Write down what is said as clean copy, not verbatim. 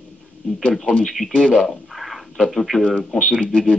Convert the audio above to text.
une telle promiscuité, bah, ça peut que consolider des